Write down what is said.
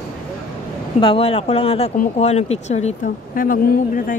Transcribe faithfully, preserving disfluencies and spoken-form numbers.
Bawal. Ako lang ata kumukuha ng picture dito. Kaya mag-move na tayo.